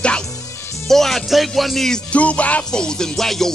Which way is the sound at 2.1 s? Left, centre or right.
Left.